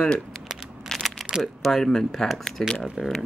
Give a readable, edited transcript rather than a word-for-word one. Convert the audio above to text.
Put vitamin packs together.